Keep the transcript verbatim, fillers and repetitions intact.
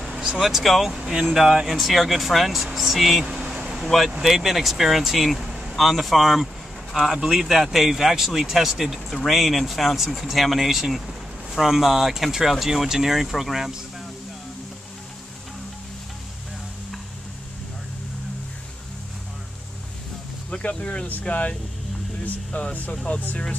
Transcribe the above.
So let's go and, uh, and see our good friends, see what they've been experiencing on the farm. Uh, I believe that they've actually tested the rain and found some contamination from uh, chemtrail geoengineering programs. Look up here in the sky, these uh, so-called cirrus.